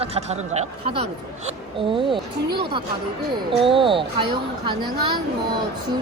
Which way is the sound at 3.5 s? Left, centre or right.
Centre.